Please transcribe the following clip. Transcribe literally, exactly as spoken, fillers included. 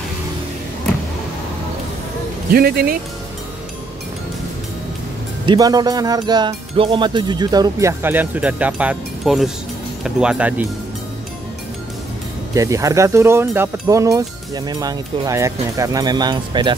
Unit ini dibanderol dengan harga dua koma tujuh juta rupiah. Kalian sudah dapat bonus kedua tadi. Jadi harga turun, dapat bonus, ya memang itu layaknya karena memang sepeda.